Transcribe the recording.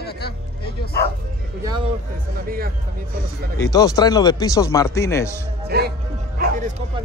Acá, ellos, mi cuñado, es una amiga, también todos están aquí. Y todos traen lo de Pisos Martínez. Sí, Martínez Company.